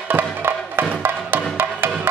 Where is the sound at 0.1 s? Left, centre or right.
Right.